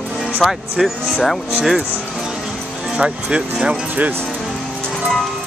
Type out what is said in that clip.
Tri-tip sandwiches. Tri-tip sandwiches.